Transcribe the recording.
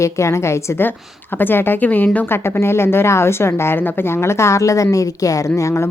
ഒക്കെയാണ് കഴിച്ചത്. അപ്പോൾ ചേട്ടായിക്ക് വീണ്ടും കട്ടപ്പനയിൽ എന്തോ ഒരു ആവശ്യം ഉണ്ടായിരുന്നു. അപ്പോൾ ഞങ്ങൾ കാറിൽ തന്നെ ഇരിക്കുകയായിരുന്നു, ഞങ്ങളും.